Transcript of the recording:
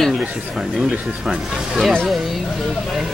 English is fine. English is fine. Yeah.